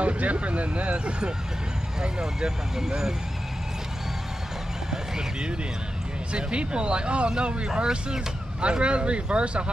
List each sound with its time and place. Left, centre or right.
0.0 s speech: right
0.9 s speech: right
2.0 s speech: centre
6.3 s speech: right